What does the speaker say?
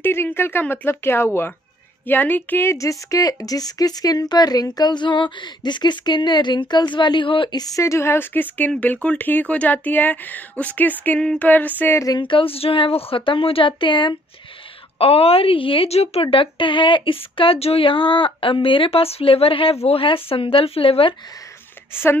Anti wrinkle का मतलब क्या हुआ? यानी कि जिसकी स्किन पर रिंकल्स हों, जिसकी स्किन रिंकल्स वाली हो, इससे जो है उसकी स्किन बिल्कुल ठीक हो जाती है, उसकी स्किन पर से रिंकल्स जो हैं वो ख़त्म हो जाते हैं। और ये जो प्रोडक्ट है इसका जो यहाँ मेरे पास फ्लेवर है वो है संदल फ्लेवर।